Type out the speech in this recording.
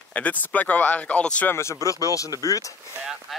En dit is de plek waar we eigenlijk altijd zwemmen. Het is een brug bij ons in de buurt. Ja.